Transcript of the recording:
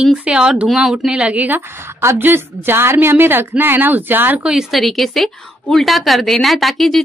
हींग से और धुआं उठने लगेगा। अब जो जार में हमें रखना है ना, उस जार को इस तरीके से उल्टा कर देना है ताकि जो